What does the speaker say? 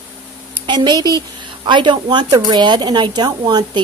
And maybe I don't want the red and I don't want the